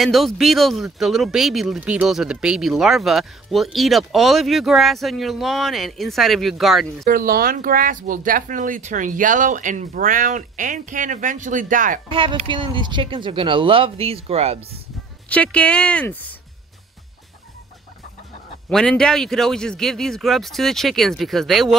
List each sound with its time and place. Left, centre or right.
0.0 s speech: centre
7.1 s speech: right
12.1 s speech: right
15.2 s speech: centre
18.7 s speech: centre